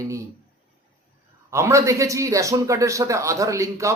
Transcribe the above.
আমরা দেখেছি রেশন কার্ডের সাথে আধার লিঙ্ক।